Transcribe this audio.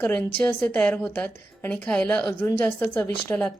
Crunchy असे तयार होतात आणि खायला अजून जास्त चविष्ट लागतात.